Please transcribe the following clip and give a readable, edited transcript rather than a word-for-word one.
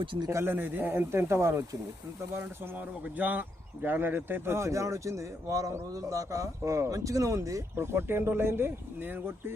వచ్చింది కళ్ళు అనేది. ఎంత వారం వచ్చింది? ఎంత బారంటే సుమారు ఒక జానడు ఎత్తు అయితే వచ్చింది. జానడు వచ్చింది. వారం రోజుల దాకా మంచిగానే ఉంది. ఇప్పుడు కొట్టి ఎన్ని రోజులు అయింది? నేను కొట్టి.